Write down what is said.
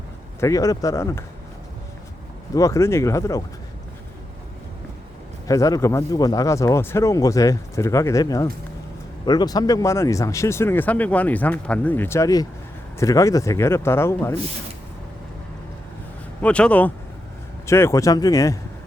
되게 어렵다라는 거. 누가 그런 얘기를 하더라고요. 회사를 그만두고 나가서 새로운 곳에 들어가게 되면 월급 300만 원 이상, 실수령에 300만 원 이상 받는 일자리 들어가기도 되게 어렵다라고 말입니다. 뭐 저도 저의 고참 중에